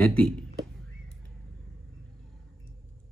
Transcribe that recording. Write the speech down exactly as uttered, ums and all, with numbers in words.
නැති.